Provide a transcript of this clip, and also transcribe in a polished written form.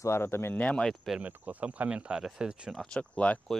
Barada men näme aýdyp bermedik bolsam, kommentariýa siz üçin açyk, laýk goýuň.